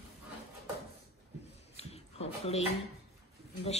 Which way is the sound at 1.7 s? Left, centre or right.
Left.